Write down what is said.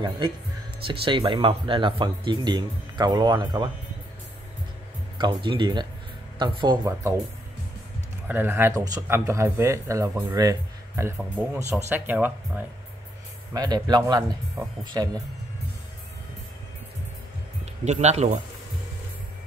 X sexy 7 màu. Đây là phần chuyển điện cầu loa này các bác, cầu chuyển điện đấy, tăng phô và tụ. Ở đây là hai tụ xuất âm cho hai vế, đây là phần rề, đây là phần 4 con sò sắt nha các bác. Đấy. Máy đẹp long lanh này, các bác cùng xem nha, nhức nát luôn ạ.